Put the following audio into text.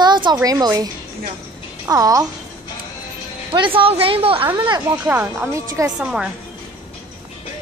Oh, it's all rainbowy. No. Aw. But it's all rainbow. I'm gonna walk around. I'll meet you guys somewhere.